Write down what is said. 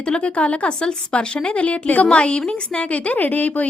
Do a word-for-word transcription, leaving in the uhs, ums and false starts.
చేతులకి కాళ్ళకి అస్సలు స్పర్శనే తెలియట్లేదు. ఇంకా మా ఈవినింగ్ స్నాక్ అయితే రెడీ అయిపోయింది.